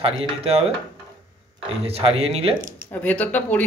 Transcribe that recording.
ছাড়িয়ে নিতে হবে। এই যে ছাড়িয়ে নিলে ভেতরটা।